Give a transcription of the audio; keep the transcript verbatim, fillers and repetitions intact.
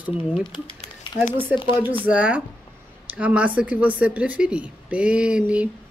Muito, mas você pode usar a massa que você preferir, penne.